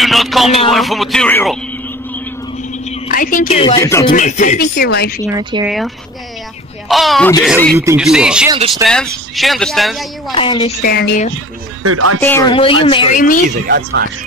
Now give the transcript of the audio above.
Do not call me waifu material. I think you're waifu. I think you're wifey material. Yeah. Oh, who the hell you think you are? She understands. She understands. Yeah, I understand you. Dude, Damn, will you marry me? Easy, I'd smash.